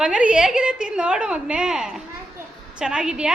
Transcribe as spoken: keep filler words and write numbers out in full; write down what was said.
ಬಂಗಾರ ಹೇಗಿದೆ ತಿಂದು ನೋಡು ಮಗ್ನೆ, ಚೆನ್ನಾಗಿದ್ಯಾ?